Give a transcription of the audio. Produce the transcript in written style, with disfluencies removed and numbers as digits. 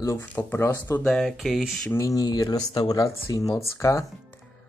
Lub po prostu do jakiejś mini restauracji Mocka.